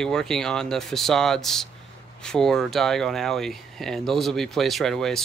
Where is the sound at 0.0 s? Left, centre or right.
Centre.